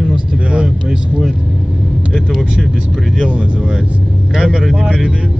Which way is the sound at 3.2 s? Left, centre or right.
Right.